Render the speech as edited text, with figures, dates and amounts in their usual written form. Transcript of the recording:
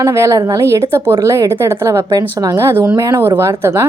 வேலை இருந்தாலும் எடுத்த பொருளை எடுத்த இடத்துல வைப்பேன்னு சொன்னாங்க. அது உண்மையான ஒரு வார்த்தை தான்.